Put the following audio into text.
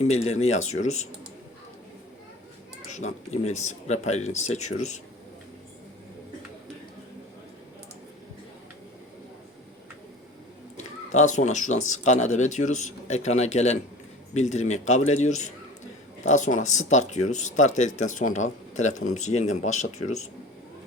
E-maillerini yazıyoruz. Şuradan e-mail repair'ini seçiyoruz. Daha sonra şuradan scan ADB diyoruz. Ekrana gelen bildirimi kabul ediyoruz. Daha sonra start diyoruz. Start dedikten sonra telefonumuzu yeniden başlatıyoruz.